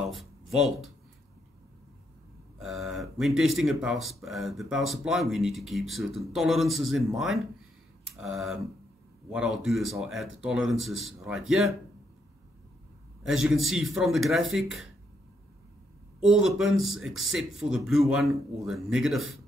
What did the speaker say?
Volt. When testing the power supply, we need to keep certain tolerances in mind. What I'll do is I'll add the tolerances right here. As you can see from the graphic, all the pins except for the blue one or the negative